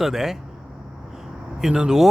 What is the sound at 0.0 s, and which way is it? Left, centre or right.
Speech, centre.